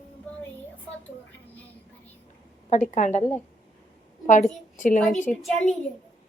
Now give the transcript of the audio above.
പഠിക്കാണ്ടല്ലേ? പഠിച്ചില്ലെങ്കിൽ. പഠിപ്പിച്ചാലില്ലല്ലോ.